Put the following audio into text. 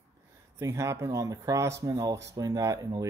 Thing happened on the Crosman. I'll explain that in a later.